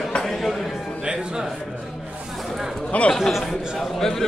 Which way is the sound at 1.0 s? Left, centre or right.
Centre.